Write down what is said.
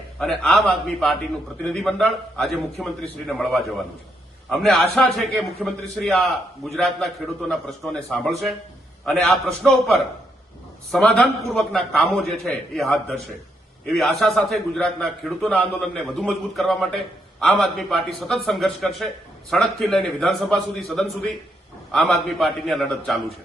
અને આમ આદમી પાર્ટીનું પ્રતિનિધિમંડળ આજે મુખ્યમંત્રીશ્રીને મળવા જવાનું છે. અમને આશા છે કે મુખ્યમંત્રીશ્રી આ ગુજરાતના ખેડૂતોના પ્રશ્નોને સાંભળશે અને આ પ્રશ્નો ઉપર સમાધાનપૂર્વકના કામો જે છે એ હાથ ધરશે. એવી આશા સાથે ગુજરાતના ખેડૂતોના આંદોલનને વધુ મજબૂત કરવા માટે આમ આદમી પાર્ટી સતત સંઘર્ષ કરશે. સડકથી લઈને વિધાનસભા સુધી, સદન સુધી આમ આદમી પાર્ટીની આ લડત ચાલુ છે.